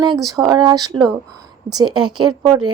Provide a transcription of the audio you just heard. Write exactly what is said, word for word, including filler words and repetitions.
এক ঝড় আসলো যে একের পর।